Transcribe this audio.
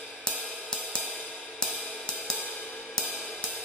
(no speech)